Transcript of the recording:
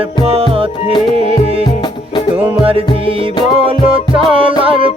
পথে, তোমার জীবন চলার।